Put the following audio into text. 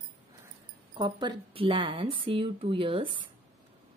Copper glans Cu2S.